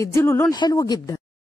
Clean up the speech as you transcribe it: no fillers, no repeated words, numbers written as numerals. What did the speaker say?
يديله لون حلو جدا.